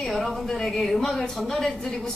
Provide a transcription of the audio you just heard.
여러분들에게 음악을 전달해드리고.